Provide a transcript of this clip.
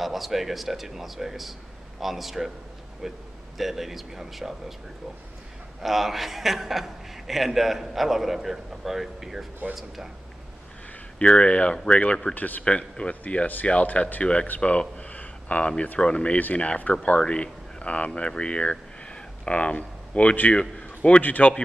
Las Vegas, tattooed in Las Vegas, on the Strip with dead ladies behind the shop. That was pretty cool. And I love it up here. I'll probably be here for quite some time. You're a regular participant with the Seattle Tattoo Expo. You throw an amazing after party every year. What would you tell people?